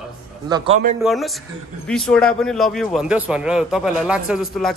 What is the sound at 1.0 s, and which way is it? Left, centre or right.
A man's voice, centre.